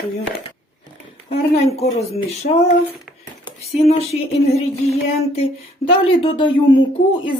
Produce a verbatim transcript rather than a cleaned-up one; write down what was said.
Гарненько розмішала всі наші інгредієнти. Далі додаю муку і